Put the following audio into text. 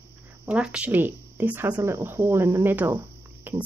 Well, actually, this has a little hole in the middle. You can